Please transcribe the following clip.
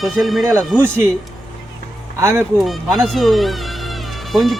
Social మీడియాలో చూసి ఆమెకు మనసు పొంగి.